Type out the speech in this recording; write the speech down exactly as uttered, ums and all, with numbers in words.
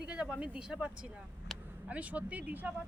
দিকে যাবো আমি দিশা পাচ্ছি না, আমি সত্যিই দিশা পাচ্ছি।